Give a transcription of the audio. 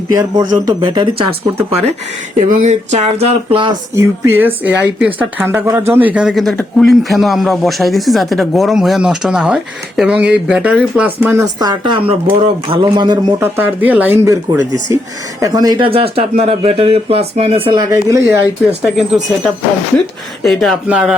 Ampere পর্যন্ত battery charge করতে পারে। এবং এই charger plus UPS, এই আইপিএসটা ঠান্ডা করার জন্য এখানে কিন্তু একটা কুলিং ফ্যানও আমরা বসাই দিয়েছি, যাতে এটা গরম হয়ে নষ্ট না হয়। এবং এই battery plus minus তারটা আমরা বড় ভালো মানের মোটা তার দিয়ে লাইন বের করে দিছি। এখন এটা জাস্ট আপনারা ব্যাটারি প্লাস মাইনাসে লাগাই দিলে এই আইপিএসটা কিন্তু set up complete. এটা আপনার।